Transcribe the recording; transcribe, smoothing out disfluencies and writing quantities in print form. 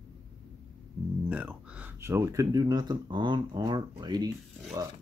No. So we couldn't do nothing on our Lady Luck.